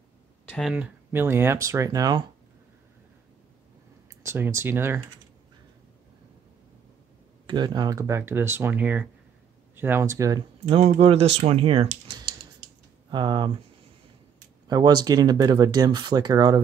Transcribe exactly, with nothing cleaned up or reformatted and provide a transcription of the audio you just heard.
ten milliamps right now. So you can see another good. I'll go back to this one here. See, that one's good. And then we'll go to this one here. Um, I was getting a bit of a dim flicker out of